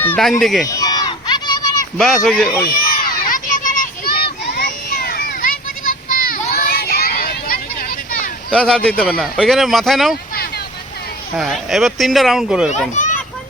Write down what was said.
ডান দিকে, বাস ওই যে ওই। বাস, আর দিতে হবে না, ওইখানে মাথায় নাও। হ্যাঁ, এবার তিনটা রাউন্ড করো এরকম।